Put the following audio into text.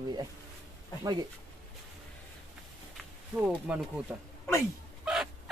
Mai ge. Ho'o manuk ho'o ta. Ole.